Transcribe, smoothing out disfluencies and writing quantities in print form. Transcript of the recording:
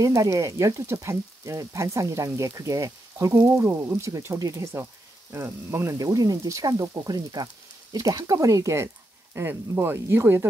옛날에 12첩 반상이라는 게 그게 골고루 음식을 조리를 해서 먹는데 우리는 이제 시간도 없고 그러니까 이렇게 한꺼번에 이렇게 뭐 7, 8.